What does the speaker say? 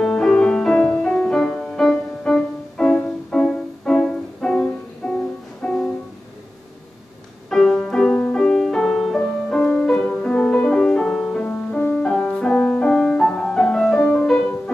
(no speech)